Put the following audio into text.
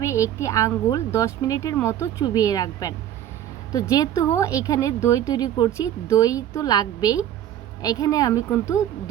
একটি আঙ্গুল 10 মিনিটের মতো চুবিয়ে রাখবেন। তো যেহেতু এখানে দই তৈরি করছি, দই তো লাগবেই। এখানে আমি কিন্তু